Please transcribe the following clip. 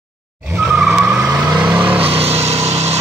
(no speech)